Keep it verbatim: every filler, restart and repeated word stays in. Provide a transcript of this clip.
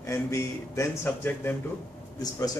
And we then subject them to this process.